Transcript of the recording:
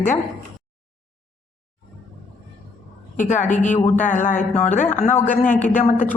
ಈಗ ಅಡಿಗೆ ಊಟ ಎಲ್ಲ ಆಯ್ತು ನೋಡ್ರಿ. ಅನ್ನ ಒಗ್ಗರಣೆ ಹಾಕಿದ್ದೆ ಮತ್ತು.